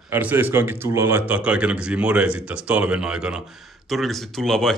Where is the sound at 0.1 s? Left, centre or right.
Centre.